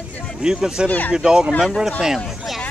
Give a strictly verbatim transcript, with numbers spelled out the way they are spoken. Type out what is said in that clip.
Do you consider your dog a member of the family? Yes.